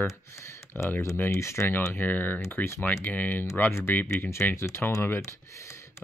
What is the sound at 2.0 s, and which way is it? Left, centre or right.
Speech, left.